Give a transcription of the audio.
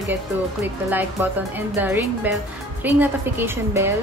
Forget to click the like button and the ring notification bell.